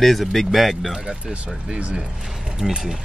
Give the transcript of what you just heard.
It is a big bag though. I got this right. These it. Let me see.